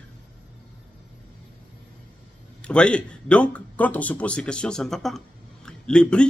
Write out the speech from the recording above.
Vous voyez? Donc, quand on se pose ces questions, ça ne va pas. Les briques.